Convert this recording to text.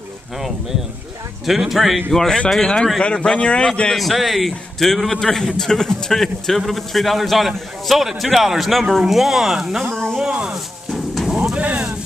Oh man. 2, 3. You want to say anything? Better bring your A game. Say 2, 3, 2, 3, 2, $3 on it. Sold at $2. Number one. Number one. On.